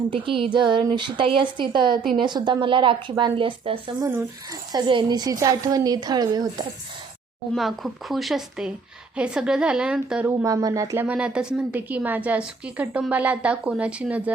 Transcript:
म्हणते की जर निशिताई असती तर तिनेसुद्धा मला राखी बांधली असते, असं म्हणून सगळे निशीच्या आठवणीत हळवे होतात. उमा खूप खुश असते. हे सगळं झाल्यानंतर उमा मनातल्या मनातच म्हणते की माझ्या सुखी कुटुंबाला आता कोणाची नजर.